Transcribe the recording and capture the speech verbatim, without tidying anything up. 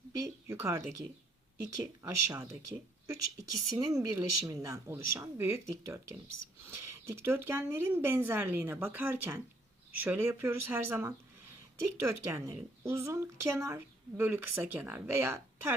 Bir yukarıdaki, iki aşağıdaki, üç ikisinin birleşiminden oluşan büyük dikdörtgenimiz. Dikdörtgenlerin benzerliğine bakarken şöyle yapıyoruz her zaman. Dikdörtgenlerin uzun kenar bölü kısa kenar veya ters.